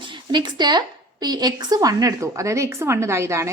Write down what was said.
Next X one എടുത്തു. അതായത് X one ഇതാ ഇതാണ്.